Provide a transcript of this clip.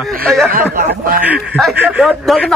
Đưa cái.